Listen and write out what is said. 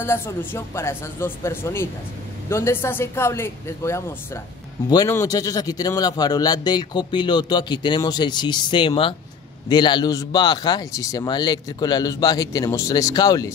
Es la solución para esas dos personitas. ¿Dónde está ese cable? Les voy a mostrar. Bueno, muchachos, aquí tenemos la farola del copiloto, aquí tenemos el sistema de la luz baja, el sistema eléctrico de la luz baja, y tenemos tres cables.